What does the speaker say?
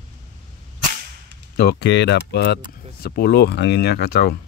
Oke, dapat 10, anginnya kacau.